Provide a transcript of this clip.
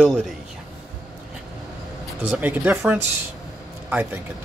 Does it make a difference? I think it